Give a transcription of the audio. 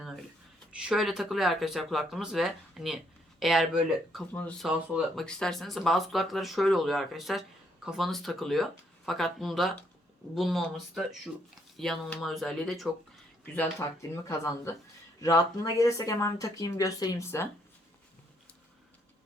Öyle. Şöyle takılıyor arkadaşlar kulaklığımız ve hani eğer böyle kafanızı sağa sola yapmak isterseniz bazı kulakları şöyle oluyor arkadaşlar. Kafanız takılıyor. Fakat bunda bunun olması da şu yan olma özelliği de çok güzel takdirimi kazandı. Rahatlığına gelirsek hemen bir takayım göstereyim size.